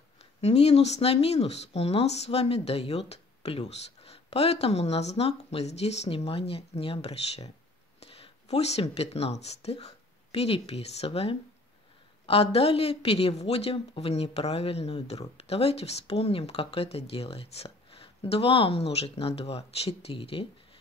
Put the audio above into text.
Минус на минус у нас с вами дает плюс. Поэтому на знак мы здесь внимания не обращаем. 8 пятнадцатых переписываем, а далее переводим в неправильную дробь. Давайте вспомним, как это делается. 2 умножить на 2 – 4.